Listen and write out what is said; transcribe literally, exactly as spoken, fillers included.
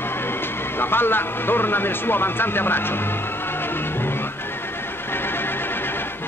La palla torna nel suo avanzante abbraccio.